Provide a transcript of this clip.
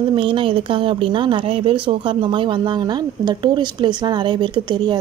வந்து மெயினாக எதுக்காக அப்படின்னா, நிறைய பேர் சோகார் இந்த மாதிரி வந்தாங்கன்னா இந்த டூரிஸ்ட் பிளேஸ்லாம் நிறைய பேருக்கு தெரியாது.